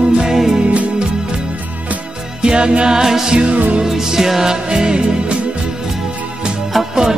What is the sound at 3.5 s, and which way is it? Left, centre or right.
Music, right.